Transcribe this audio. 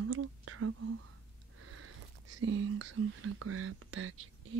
A little trouble seeing, so I'm gonna grab back your